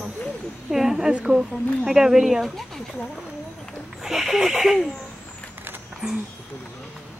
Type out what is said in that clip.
Yeah, that's cool. I got video.